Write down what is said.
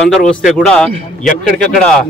అందరూ వస్తే కూడా ఎక్కడికక్కడ.